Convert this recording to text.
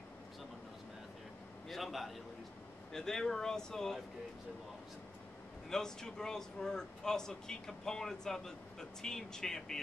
Someone knows math here. Yeah. Somebody at least. And they were also 5 games they lost. And those two girls were also key components of the team champion.